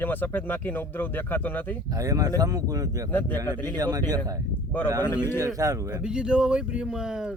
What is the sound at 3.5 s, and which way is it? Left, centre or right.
Speech, left.